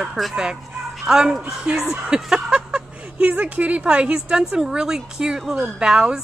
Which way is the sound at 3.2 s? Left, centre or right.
Right.